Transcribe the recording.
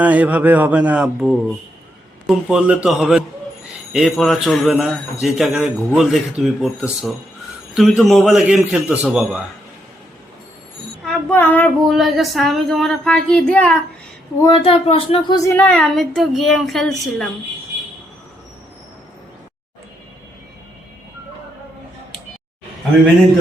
এভাবে হবে না আব্বু, এরকম পড়লে তো হবে, এ পড়া চলবে না। যে টাকা গুগল দেখে তুমি পড়তেছো, তুমি তো মোবাইলে গেম খেলতেছো বাবা। আব্বু, আমার ভুল হয়ে গেছে, আমি তোমার ফাঁকি দেয়া তো প্রশ্ন খুঁজি নাই, আমি তো গেম খেলছিলাম। আমি মেনে নিতে।